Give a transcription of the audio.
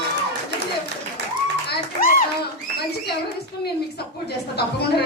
నిజం చెప్తున్నా. మంచి కెమెరా తీసుకుని నేను మీకు సపోర్ట్ చేస్తాను తప్పకుండా.